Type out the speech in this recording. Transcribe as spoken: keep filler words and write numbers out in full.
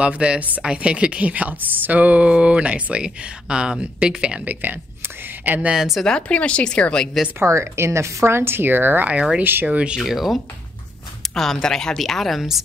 Love this. I think it came out so nicely. Um, big fan, big fan. And then, so that pretty much takes care of like this part in the front here. I already showed you um, that I had the atoms.